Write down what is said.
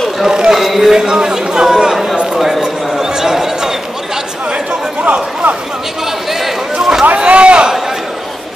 정대 이현 선수님 5번 앞으로 와주시기 바랍니다. 왼쪽으로 돌아, 돌아. 왼쪽으로 나이스.